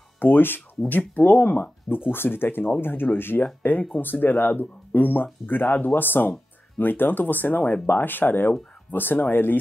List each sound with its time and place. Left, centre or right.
0.2 s speech: left
7.8 s speech: left